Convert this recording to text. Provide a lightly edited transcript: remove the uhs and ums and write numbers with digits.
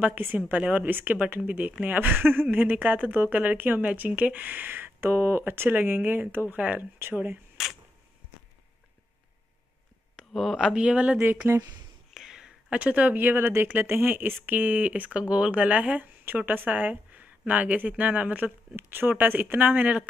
बाकी सिंपल है। और इसके बटन भी देख लें आप। मैंने कहा था दो कलर के हो मैचिंग के तो अच्छे लगेंगे, तो खैर छोड़ें। तो अब ये वाला देख लें। अच्छा, तो अब ये वाला देख लेते हैं। इसका गोल गला है, छोटा सा है ना, आगे से इतना ना, मतलब छोटा सा इतना मैंने रखा।